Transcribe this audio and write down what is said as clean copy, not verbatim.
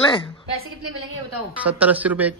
पैसे कितने मिलेंगे ये बताओ? 70-80 रुपए।